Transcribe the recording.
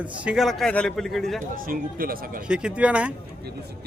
शिंगाला काय झाले पलीकडीच्या? शिंग उपटेला सकाळी. हे किती वेळ आहे? हे दुसरी.